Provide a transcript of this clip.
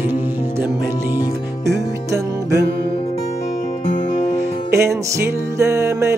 Kilde med liv uten bunn. En kilde med.